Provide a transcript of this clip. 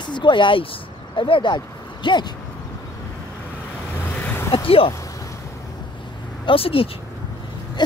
Goiás. É verdade. Gente, aqui, ó, é o seguinte.